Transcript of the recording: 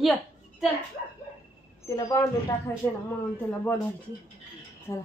ये चल, तिला बांधून टाकायचे ना म्हणून तिला बोलवायची. चला.